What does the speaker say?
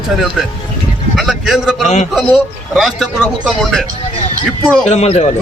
అని ఉండే అట్లా కేంద్ర ప్రభుత్వము రాష్ట్ర ప్రభుత్వం ఉండే. ఇప్పుడు.